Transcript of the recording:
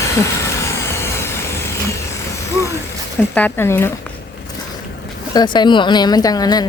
เพิ่นตัดอันนี้เนาะ เออใส่หมวกเนี่ยมันจังอันนั้น